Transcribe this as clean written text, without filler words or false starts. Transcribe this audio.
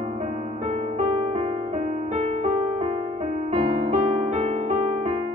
(no speech)